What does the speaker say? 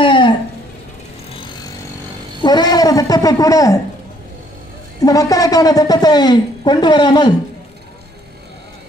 ஒரே ஒரு திட்டத்தை கூட இந்த மக்களுக்கான திட்டத்தை கொண்டு வராமல்.